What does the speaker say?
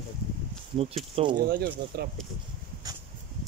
Ну, типа того. Ненадежная трапка тут.